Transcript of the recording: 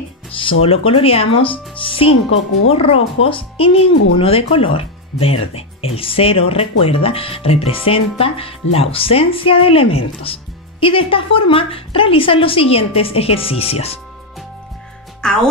Solo coloreamos 5 cubos rojos y ninguno de color verde. El 0, recuerda, representa la ausencia de elementos. Y de esta forma realizan los siguientes ejercicios.